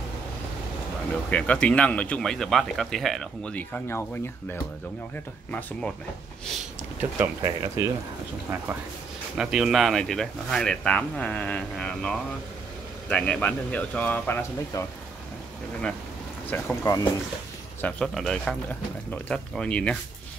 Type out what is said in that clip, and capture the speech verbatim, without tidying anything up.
Bảng điều khiển các tính năng, nói chung máy rửa bát thì các thế hệ nó không có gì khác nhau các anh nhé, đều là giống nhau hết thôi. Mã số một này, kích thước tổng thể các thứ này, nói chung hài hòa. Nationa này thì đây, nó hai không tám là nó giải nghệ bán thương hiệu cho Panasonic rồi. Đấy, thế nên là sẽ không còn sản xuất ở đời khác nữa. Đấy, nội thất các bạn nhìn nhé.